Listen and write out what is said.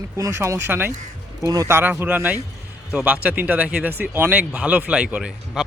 কোনো সমস্যা নাই, কোনো তাড়াহুড়া নাই। তো বাচ্চা তিনটা দেখিয়ে যাচ্ছি, অনেক ভালো ফ্লাই করে।